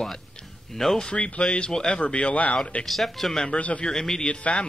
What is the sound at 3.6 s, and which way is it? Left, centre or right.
Speech, left.